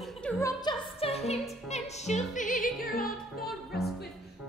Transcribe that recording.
Drop just a hint and she'll figure out the rest with.